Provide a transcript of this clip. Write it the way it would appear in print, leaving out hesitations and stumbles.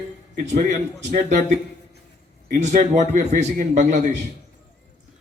It's very unfortunate that the incident what we are facing in Bangladesh.